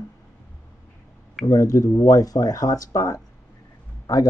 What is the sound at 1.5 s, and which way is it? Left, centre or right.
Speech, left.